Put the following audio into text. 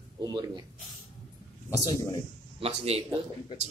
Umurnya. Maksudnya gimana itu? Maksudnya itu.